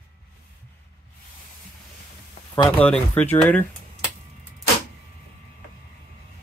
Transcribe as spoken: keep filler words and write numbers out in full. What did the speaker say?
Front loading refrigerator.